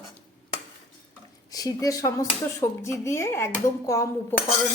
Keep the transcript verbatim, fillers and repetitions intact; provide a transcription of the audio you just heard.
শীতের সমস্ত সবজি দিয়ে একদম কম উপকরণ।